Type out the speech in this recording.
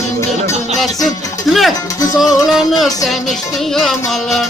Dinlesin. Değil mi? Kız oğlanı sevmiş dünya malını.